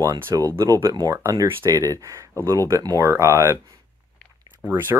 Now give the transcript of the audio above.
So a little bit more understated, a little bit more reserved.